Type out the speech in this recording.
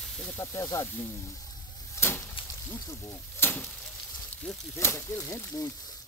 Chega tá pesadinho. Muito bom. Desse jeito aqui ele rende muito.